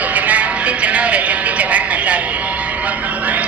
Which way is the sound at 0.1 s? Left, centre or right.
Right.